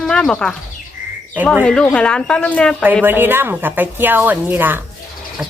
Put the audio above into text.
มาบ่ค่ะ ไป บอกให้ลูกให้หลานฟังน้ำแน่ ไปบุรีรัมย์ค่ะ ไปเที่ยวอันนี้ล่ะ